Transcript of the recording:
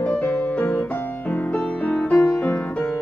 (no speech)